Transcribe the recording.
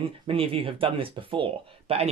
Many of you have done this before, but anyway.